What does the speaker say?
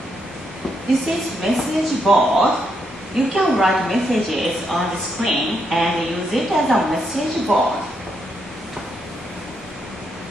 This is message board. You can write messages on the screen and use it as a message board.